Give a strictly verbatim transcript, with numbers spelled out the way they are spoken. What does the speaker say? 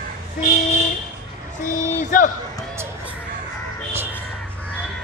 시, 시작!